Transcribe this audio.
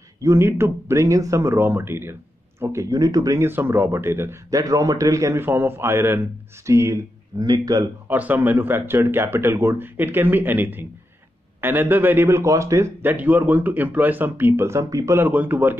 You need to bring in some raw material. Okay, you need to bring in some raw material. That raw material can be form of iron, steel, nickel, or some manufactured capital good. It can be anything. Another variable cost is that you are going to employ some people. Some people are going to work.